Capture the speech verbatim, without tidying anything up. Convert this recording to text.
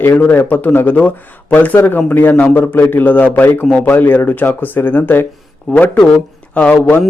ಏಳ್ನೂರ ಎಪ್ಪತ್ತು ನಗದು, ಪಲ್ಸರ್ ಕಂಪನಿಯ ನಂಬರ್ ಪ್ಲೇಟ್ ಇಲ್ಲದ ಬೈಕ್, ಮೊಬೈಲ್, ಎರಡು ಚಾಕು ಸೇರಿದಂತೆ ಒಟ್ಟು ಆ, ಒಂದು.